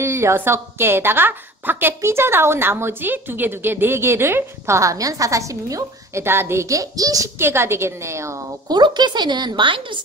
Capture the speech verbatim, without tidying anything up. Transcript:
열여섯 개에다가 밖에 삐져나온 나머지 두 개, 두 개, 네 개를 더하면 사, 사, 십육에다 네 개, 스무 개가 되겠네요. 그렇게 세는 마인드.